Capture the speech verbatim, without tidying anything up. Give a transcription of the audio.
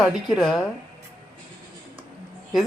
அடிக்கிற?